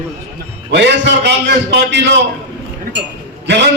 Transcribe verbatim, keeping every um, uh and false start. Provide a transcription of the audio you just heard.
వైఎస్ఆర్ కాంగ్రెస్ పార్టీలో జగన్.